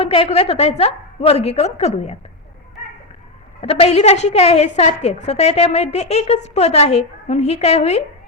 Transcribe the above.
काय करूयात आता? ह्याचं वर्गीकरण करूयात. आता पहिली राशी काय आहे? 7 एक्स. आता त्यामध्ये एकच पद आहे, म्हणून ही काय होईल?